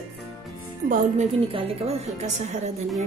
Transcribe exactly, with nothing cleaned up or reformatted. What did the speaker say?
Bowl में भी निकालने के बाद हल्का सा हरा धनिया।